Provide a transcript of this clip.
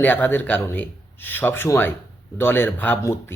নেতাদের কারণে সবসময় দলের ভাবমূর্তি।